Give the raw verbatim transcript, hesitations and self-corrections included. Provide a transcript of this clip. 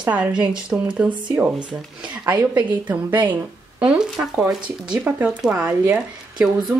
Gostaram, gente? Estou muito ansiosa. Aí eu peguei também um pacote de papel toalha, que eu uso.